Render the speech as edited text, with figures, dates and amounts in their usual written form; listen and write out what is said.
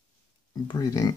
Breeding.